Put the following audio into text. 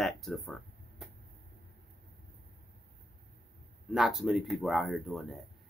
Back to the front. Not too many people are out here doing that.